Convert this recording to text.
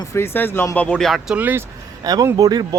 Free size, লম্বা body 48 এবং বডির।